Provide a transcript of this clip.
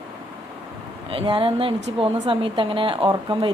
ഞാനന്ന് എണീച്ച് പോകുന്ന സമയത്ത് അങ്ങനെ ഉറക്കം.